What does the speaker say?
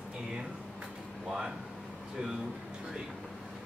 In 1, 2, 3.